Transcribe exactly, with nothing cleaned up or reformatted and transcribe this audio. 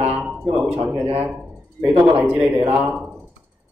因為好蠢嘅啫。俾多個例子你哋啦。